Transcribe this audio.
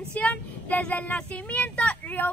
Desde el nacimiento Río.